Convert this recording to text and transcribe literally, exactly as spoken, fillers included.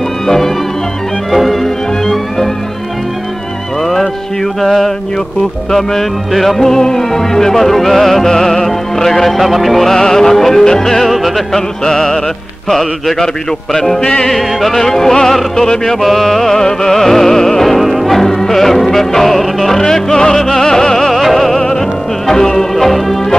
Hace un año justamente era muy de madrugada, regresaba a mi morada con deseo de descansar. Al llegar vi luz prendida en el cuarto de mi amada. Es mejor no recordar, llorar.